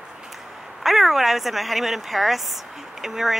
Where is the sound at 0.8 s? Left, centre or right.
Centre.